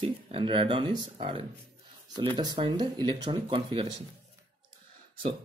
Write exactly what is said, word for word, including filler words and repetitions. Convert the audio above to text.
And radon is R N. So let us find the electronic configuration. So